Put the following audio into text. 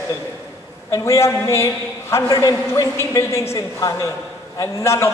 Building. And we have made 120 buildings in Thane, and none of